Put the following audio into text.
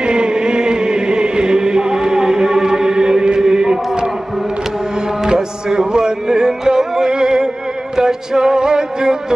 کس وننم تچھا دیُت۔